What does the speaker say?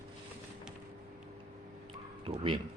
ตัววิ่ง